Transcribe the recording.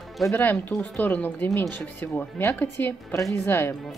Выбираем ту сторону, где меньше всего мякоти, прорезаем.